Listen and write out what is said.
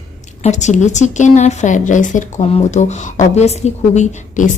আর chilli chicken আর fried রাইসের combo তো obviously খুবই টেস্টি।